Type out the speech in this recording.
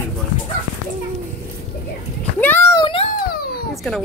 No, no! He's going to